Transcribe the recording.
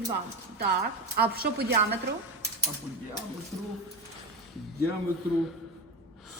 Два. Так. А що по діаметру? А по діаметру.